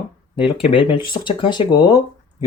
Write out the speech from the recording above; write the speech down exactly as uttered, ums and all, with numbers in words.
네, 이렇게 매일매일 출석 체크하시고.